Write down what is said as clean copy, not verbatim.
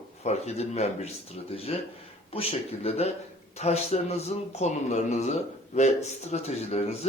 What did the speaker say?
Fark edilmeyen bir strateji. Bu şekilde de taşlarınızın konumlarınızı ve stratejilerinizi.